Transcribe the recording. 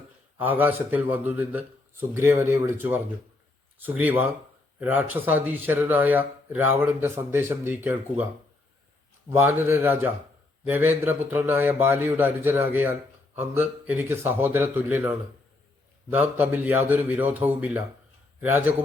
ആകാശത്തിൽ വന്നുനിന്ന് സുഗ്രീവനെ വിളിച്ചു പറഞ്ഞു: സുഗ്രീവ, രാക്ഷസാധീശ്വരനായ രാവണന്റെ സന്ദേശം നീ കേൾക്കുക. വാനരരാജ, ദേവേന്ദ്രപുത്രനായ ബാലിയുടെ അനുജനാകയാൽ അങ്ങ് എനിക്ക് സഹോദര തുല്യനാണ്. നാം തമ്മിൽ യാതൊരു വിരോധവുമില്ല.